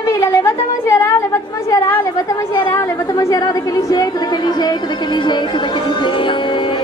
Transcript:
Família, levanta a mão geral, levanta a mão geral, levanta a mão geral, levanta a mão geral daquele jeito, daquele jeito, daquele jeito, daquele jeito.